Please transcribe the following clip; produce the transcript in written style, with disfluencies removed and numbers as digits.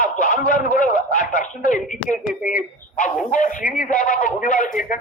స్వామివారిని కూడా ఆ ట్రస్ట్ లో ఎరికిచ్చేసేసి ఆ ఒంగోలు షిరిడి సాయిబాబా గుడి వాళ్ళకి ఏంటంటే.